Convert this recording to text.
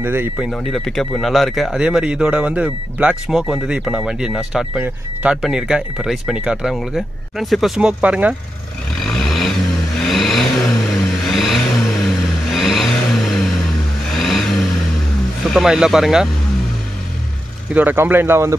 இருந்தது. இப்போ இந்த வண்டியில் பிக்கப் நல்லா இருக்கு. அதே மாதிரி இதோட வந்து பிளாக் ஸ்மோக் வந்தது. இப்போ நான் வண்டியை நான் ஸ்டார்ட் பண்ணியிருக்கேன். இப்போ ரைஸ் பண்ணி காட்டுறேன் உங்களுக்கு. ஃப்ரெண்ட்ஸ், இப்போ ஸ்மோக் பாருங்க. சுத்தமாக இல்லை பாருங்க. இதோட கம்ப்ளைண்ட்லாம் வந்து